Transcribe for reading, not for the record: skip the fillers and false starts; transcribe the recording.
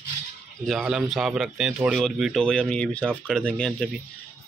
जाल हम साफ़ रखते हैं, थोड़ी बहुत बीट हो गई हम ये भी साफ़ कर देंगे। जब।